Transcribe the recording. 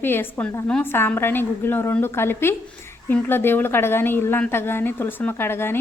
వేసుకుంటాను. సాంబ్రాణి గుగ్గిలం రెండు కలిపి ఇంట్లో దేవుళ్ళ కాడ కానీ, ఇల్లంతా కానీ, తులసమ్మ కాడ కానీ.